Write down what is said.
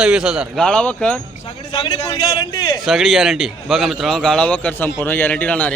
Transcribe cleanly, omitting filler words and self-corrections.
26,000. गाडा वखर? सगळी फुल गॅरंटी. सगळी गॅरंटी. बघा मित्रांनो, गाडा वखर संपूर्ण गॅरंटी राहणार आहे.